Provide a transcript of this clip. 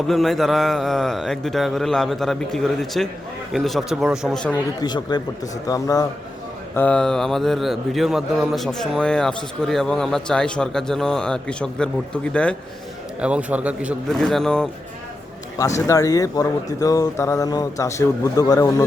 Problem নাই, তারা 1-2 টাকা করে লাভে তারা বিক্রি করে দিচ্ছে। কিন্তু সবচেয়ে বড় সমস্যার মুখে কৃষকরাই পড়তেছে। তো আমরা আমাদের ভিডিওর মাধ্যমে আমরা সবসময় আফসোস করি এবং আমরা চাই সরকার যেন কৃষকদের ভর্তুকি দেয় এবং সরকার কৃষকদেরকে যেন পাশে দাঁড়িয়ে পরবর্তীতেও তারা যেন চাষে উদ্বুদ্ধ করে অন্য।